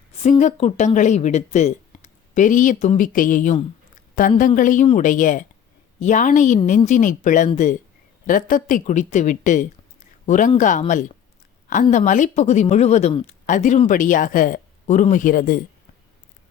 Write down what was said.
சிங்கக்கூட்டங்களை விடுத்து பெரிய தும்பிக்கையையும் தந்தங்களையும் உடைய யானையின் நெஞ்சினை பிளந்து இரத்தத்தை குடித்துவிட்டு உறங்காமல் அந்த மலைப்பகுதி முழுவதும் அதிரும்படியாக உருமுகிறது.